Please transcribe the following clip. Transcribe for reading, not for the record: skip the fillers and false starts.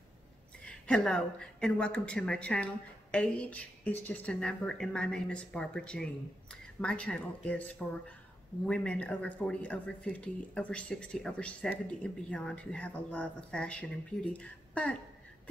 Hello and welcome to my channel. Age is just a number and my name is Barbara Jean. My channel is for women over 40, over 50, over 60, over 70 and beyond who have a love of fashion and beauty, but